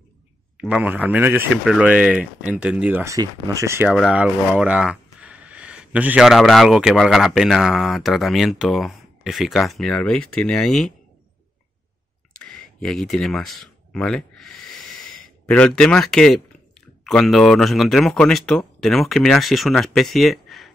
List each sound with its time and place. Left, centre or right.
0.6 s speech: centre
12.4 s a sound: centre
15.4 s speech: centre